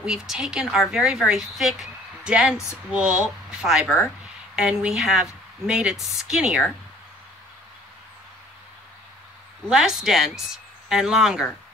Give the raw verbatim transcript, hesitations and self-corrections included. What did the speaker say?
We've taken our very, very thick, dense wool fiber and we have made it skinnier, less dense, and longer.